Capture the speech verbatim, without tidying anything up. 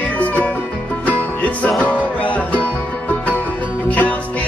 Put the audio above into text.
But it's alright. The cows get.